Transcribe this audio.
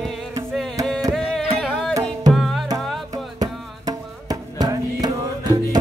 રે હરિ તારા ભજનમાં. નદીઓ.